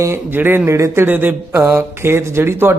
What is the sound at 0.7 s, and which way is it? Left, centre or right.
Speech, right.